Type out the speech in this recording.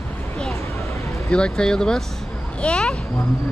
Yeah. Do you like Tayo the bus? Yeah.